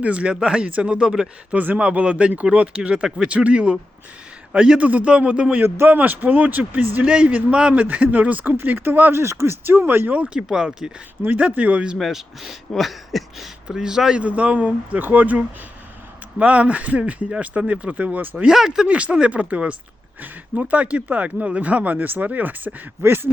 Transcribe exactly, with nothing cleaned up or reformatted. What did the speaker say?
Зглядаються, ну добре, то зима була, день короткий, вже так вечоріло. А їду додому, думаю, дома ж получу піздюлей від мами, ну розкомплектував же ж костюма, йолки-палки. Ну й де ти його візьмеш? Приїжджаю додому, заходжу. Мама, я штани противослав. Як ти міг штани противослав? Ну так і так. Ну, але мама не сварилася. Висміялася.